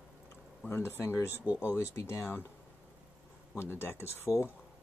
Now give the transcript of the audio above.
One of the fingers will always be down when the deck is full.